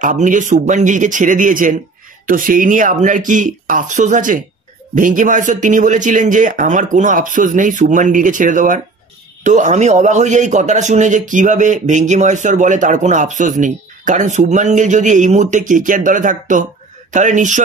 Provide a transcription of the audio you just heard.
আপনি যে শুভমান গিলকে ছেড়ে দিয়েছেন, তো সেই নিয়ে আপনার কি আফসোস আছে? ভেঙ্কি মহেশ্বর তিনি বলেছিলেন যে আমার কোনো আফসোস নেই শুভমান গিলকে ছেড়ে দেওয়ার। তো আমি অবাক হয়ে যাই এই কথাটা শুনে যে কিভাবে ভেঙ্কি মহেশ্বর বলে তার কোনো আফসোস নেই, কারণ শুভমান গিল যদি এই মুহূর্তে কেকেআর দলে থাকতো তাহলে নিশ্চয়ই।